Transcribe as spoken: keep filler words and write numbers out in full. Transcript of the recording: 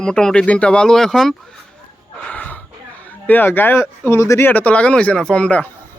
মোটামুটি দিনটা ভালো এখন। ইয়া গায়ে হলুদের ইয়েটা তো লাগানো হয়েছে না ফর্মটা।